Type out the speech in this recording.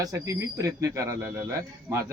त्यासाठी मी प्रयत्न करायला लागलेला आहे. माझा.